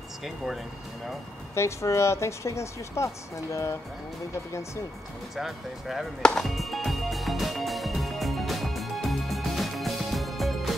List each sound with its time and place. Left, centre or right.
1.5 s a woman's voice: left
5.3 s speech: centre
6.4 s music: centre